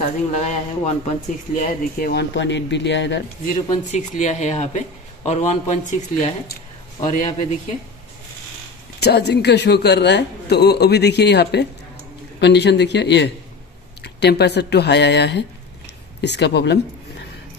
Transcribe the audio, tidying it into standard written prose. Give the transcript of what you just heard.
Charging लगाया है, 1.6 लिया है, देखिए 1.8 भी लिया है, इधर 0.6 लिया है यहाँ पे और 1.6 लिया है। और यहाँ पे देखिए चार्जिंग का शो कर रहा है। तो अभी देखिए यहाँ पे कंडीशन देखिए, ये temperature to high आया है, इसका प्रॉब्लम।